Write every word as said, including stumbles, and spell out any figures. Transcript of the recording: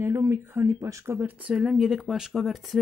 Մի քանի պաշկա վերցրել եմ, երեք պաշկա վերցրել։